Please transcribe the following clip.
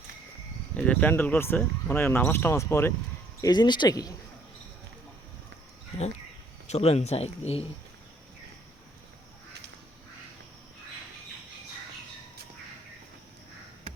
এই যে প্যান্ডেল করছে, মনে হয় নামাজ টামাজ পড়ে। এই জিনিসটা কি? হ্যাঁ, চলেন যাই।